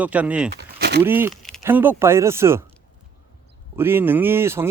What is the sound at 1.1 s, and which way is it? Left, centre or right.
Speech, centre.